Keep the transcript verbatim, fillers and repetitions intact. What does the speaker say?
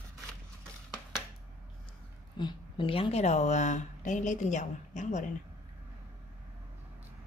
Ừ, mình gắn cái đồ lấy lấy tinh dầu gắn vào đây nè.